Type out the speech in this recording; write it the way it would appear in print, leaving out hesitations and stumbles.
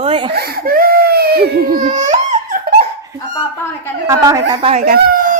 ย เอาเป่าเป่าให้กัน เอาเป่าให้กัน เป่าให้กัน